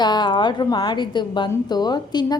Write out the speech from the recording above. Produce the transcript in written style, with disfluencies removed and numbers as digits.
Order ಮಾಡಿದ್ದು ಬಂತು, ತಿನ್ನಕ್ಕೆ.